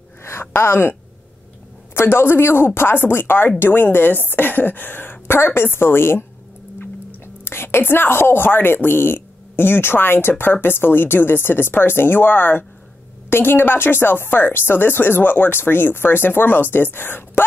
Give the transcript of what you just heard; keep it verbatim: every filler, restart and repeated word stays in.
Um, for those of you who possibly are doing this purposefully, it's not wholeheartedly you trying to purposefully do this to this person. You are thinking about yourself first. So this is what works for you first and foremost is, but